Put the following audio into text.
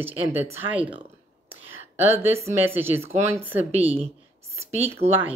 And the title of this message is going to be Speak Life.